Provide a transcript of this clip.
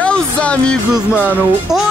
Meus amigos, mano,